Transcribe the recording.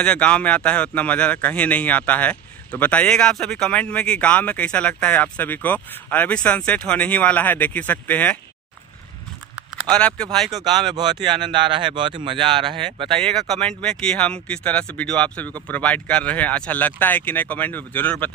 मज़ा गांव में आता है उतना मज़ा कहीं नहीं आता है। तो बताइएगा आप सभी कमेंट में कि गांव में कैसा लगता है आप सभी को। और अभी सनसेट होने ही वाला है, देख ही सकते हैं। और आपके भाई को गांव में बहुत ही आनंद आ रहा है, बहुत ही मज़ा आ रहा है। बताइएगा कमेंट में कि हम किस तरह से वीडियो आप सभी को प्रोवाइड कर रहे हैं, अच्छा लगता है कि नहीं, कमेंट में ज़रूर बताइए।